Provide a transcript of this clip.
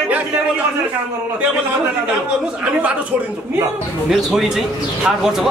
Table लानुहोस्, काम गर्नुहोस्, हामी बाटो छोडिदिन्छौँ। मेरो छोरी चाहिँ 8 वर्ष भयो।